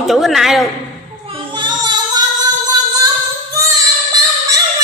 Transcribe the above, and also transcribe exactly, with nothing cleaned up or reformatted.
Chủ cái này luôn.